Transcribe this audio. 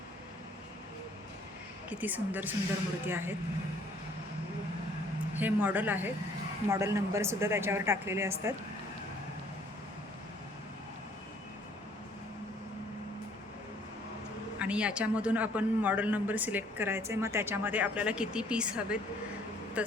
किती सुंदर सुंदर मूर्ती आहेत. हे मॉडेल आहेत, मॉडेल नंबरसुद्धा त्याच्यावर टाकलेले असतात. आणि याच्यामधून आपण model number select करायचे, मग त्याच्यामध्ये आपल्याला किती पीस हवेत.